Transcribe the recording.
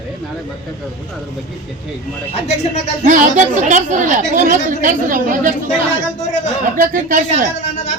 ನಾಳೆ ಮತ್ತೆ ಕರೆದ್ಬಿಟ್ಟು ಅದ್ರ ಬಗ್ಗೆ ಚರ್ಚೆ ಇದು ಮಾಡಕ್ಕೆ. ಅಧ್ಯಕ್ಷರು ಕರ್ಸ್ರಿ, ಫೋನ್ ಹಚ್ಚ್ರಿ, ಕರ್ಸ್ರಿ ಅವ್ರು ಅಧ್ಯಕ್ಷರು ಕರ್ಸ್ರಿ.